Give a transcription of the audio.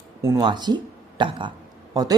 79 টাকা। অতএব।